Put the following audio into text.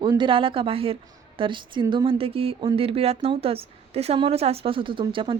उंदीर आला का बाहेर? तर सिंधू म्हणते की उंदीर बिळात नव्हतंच, ते समोरच आसपास होतं तुमच्या, पण.